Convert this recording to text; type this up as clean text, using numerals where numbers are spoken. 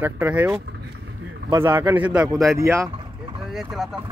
Tractor है यो, बजा कर सीधा कुदा दिया। ये चलाता।